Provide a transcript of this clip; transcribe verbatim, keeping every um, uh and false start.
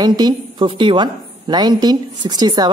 Nineteen fifty one, nineteen sixty seven.